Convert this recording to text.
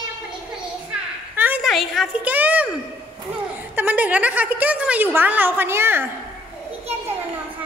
คุริคุริค่ะ อ้าวไหนคะพี่แก้ม แต่มันดึกแล้วนะคะ พี่แก้มทำไมอยู่บ้านเราคะเนี่ย พี่แก้มจะมานอน